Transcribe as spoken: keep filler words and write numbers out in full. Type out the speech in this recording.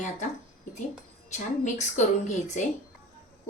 आता इथे छान मिक्स करून घ्यायचं आहे.